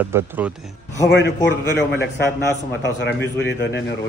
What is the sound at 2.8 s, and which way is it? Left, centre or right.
A man's voice, left.